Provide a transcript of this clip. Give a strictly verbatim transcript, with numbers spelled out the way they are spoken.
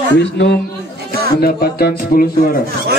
Wisnu mendapatkan sepuluh suara.